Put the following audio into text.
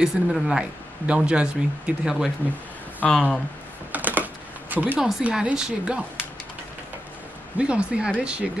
It's in the middle of the night. Don't judge me. Get the hell away from me. So we gonna see how this shit go. We gonna see how this shit go.